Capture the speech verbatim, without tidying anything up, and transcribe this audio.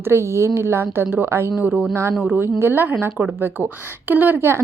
ಏನಿಲ್ಲ ಅಂತಂದರೂ ಐನೂರು, ನಾನ್ನೂರು ಹೀಗೆಲ್ಲ ಹಣ ಕೊಡಬೇಕು ಕೆಲವರಿಗೆ.